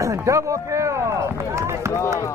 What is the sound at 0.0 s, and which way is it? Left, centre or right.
Speech, right.